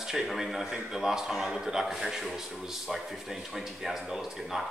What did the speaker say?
Cheap. I mean, I think the last time I looked at architecturals, it was like $15,000, $20,000 to get an